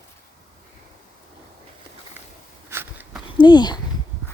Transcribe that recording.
นี่